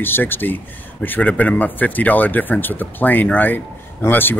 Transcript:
360, which would have been a $50 difference with the plane, right? Unless you